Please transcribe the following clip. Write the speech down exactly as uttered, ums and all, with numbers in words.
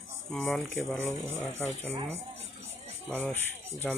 মনকে ভালো রাখার জন্য মানুষ।